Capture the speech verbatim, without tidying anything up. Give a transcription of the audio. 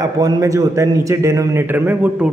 Upon में जो होता है नीचे डिनोमिनेटर में वो।